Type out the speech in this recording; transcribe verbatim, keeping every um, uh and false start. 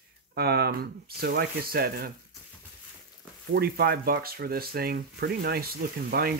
Um, so like I said, uh, forty-five bucks for this thing. Pretty nice looking binder.